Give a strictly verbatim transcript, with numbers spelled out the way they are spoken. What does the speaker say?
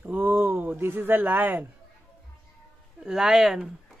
Oh, this is a lion. Lion.